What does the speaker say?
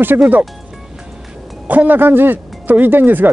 してくるとこんな感じと言いたいんですが、